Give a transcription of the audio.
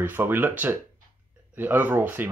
Where we looked at the overall theme.